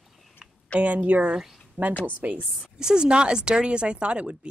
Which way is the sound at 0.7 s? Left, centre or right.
Right.